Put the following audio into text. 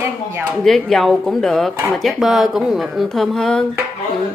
Vét dầu cũng được mà chét bơ cũng thơm hơn. Ừ.